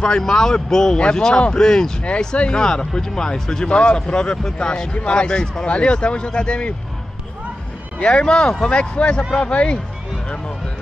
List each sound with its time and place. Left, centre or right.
0.2 s speech: centre
8.0 s speech: centre